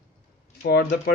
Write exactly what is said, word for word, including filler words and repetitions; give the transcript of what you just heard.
For the